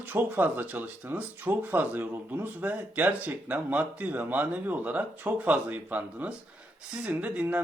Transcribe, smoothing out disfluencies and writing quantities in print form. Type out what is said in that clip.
Çok fazla çalıştınız, çok fazla yoruldunuz ve gerçekten maddi ve manevi olarak çok fazla yıprandınız. Sizin de dinlenmeniz